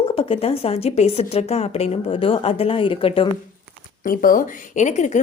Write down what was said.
உங்க பக்கத்தான் சாஞ்சி பேசிட்டு இருக்கா அப்படின்னும் போதும் அதெல்லாம் இருக்கட்டும், இப்போ எனக்கு இருக்கிற